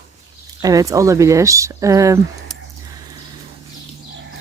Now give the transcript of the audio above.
Evet, olabilir.